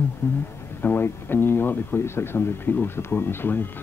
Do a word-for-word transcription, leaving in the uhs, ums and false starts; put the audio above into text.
Mm-hmm. And like in New York, they play to six hundred people supporting Slade.